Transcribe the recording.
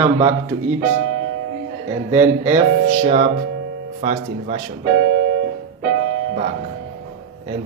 Come back to it, and then F sharp first inversion back, and